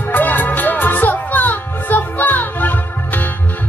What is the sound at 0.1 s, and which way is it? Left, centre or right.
Music, left.